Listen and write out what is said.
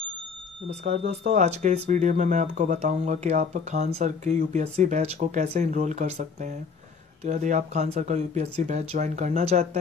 नमस्कार दोस्तों, आज के इस वीडियो में मैं आपको बताऊंगा कि आप खान सर के यूपीएससी बैच को कैसे इनरोल कर सकते हैं। तो यदि आप खान सर का UPSC batch join करना चाहते